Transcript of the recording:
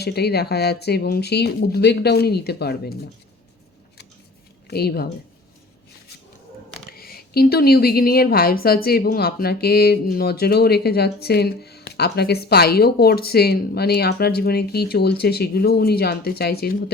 সেটাই দেখা যাচ্ছে এবং সেই উদ্বেগটা উনি নিতে পারবেন না এইভাবে। কিন্তু নিউ বিগিনিংয়ের ভাইবস আছে এবং আপনাকে নজরেও রেখে যাচ্ছেন, আপনাকে স্পাইও করছেন, মানে আপনার জীবনে কি চলছে সেগুলোও উনি জানতে চাইছেন। হতে।